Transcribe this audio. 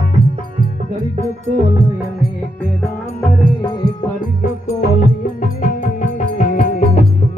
कर गयो कोल अनेक राम रे, कर गयो कोल अनेक।